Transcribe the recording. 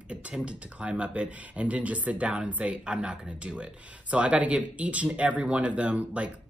Attempted to climb up it and didn't just sit down and say, I'm not gonna do it. So I gotta give each and every one of them like